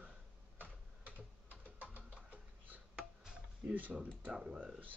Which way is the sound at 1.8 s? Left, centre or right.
Right.